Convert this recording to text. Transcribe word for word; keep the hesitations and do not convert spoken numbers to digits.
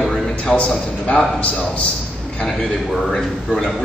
The room and tell something about themselves, kind of who they were and growing up.